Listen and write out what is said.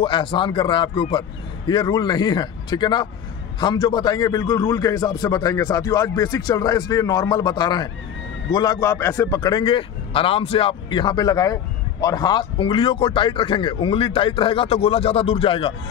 एहसान कर रहा है आपके ऊपर, ये रूल नहीं है, ठीक है ना। हम जो बताएंगे बिल्कुल रूल के हिसाब से बताएंगे साथियों। आज बेसिक चल रहा है इसलिए नॉर्मल बता रहे हैं। गोला को आप ऐसे पकड़ेंगे, आराम से आप यहाँ पे लगाए और हाथ उंगलियों को टाइट रखेंगे। उंगली टाइट रहेगा तो गोला ज़्यादा दूर जाएगा।